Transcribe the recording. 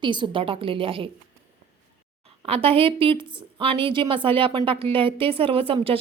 तीसुद्धा टाकलेली आहे. आता हे पीठ आणि जे मसाले आपण टाकलेले आहेत ते सर्व चमच्याच्या.